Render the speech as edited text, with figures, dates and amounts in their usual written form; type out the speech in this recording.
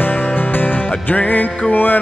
I drink when